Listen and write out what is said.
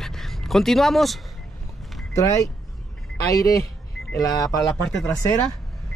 Continuamos. Trae aire para la parte trasera.